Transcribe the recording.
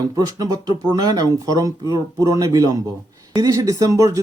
প্রশ্নপত্র প্রণয়ন এবং ফরম পূরণে বিলম্ব। 30শে ডিসেম্বর।